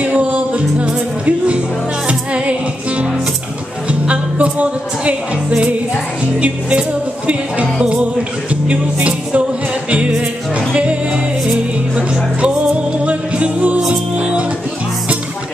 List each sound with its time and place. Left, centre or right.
0.0 s music: right
4.1 s speech: right
7.2 s music: right
13.0 s music: right